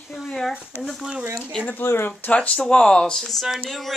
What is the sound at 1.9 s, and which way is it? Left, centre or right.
Speech, left.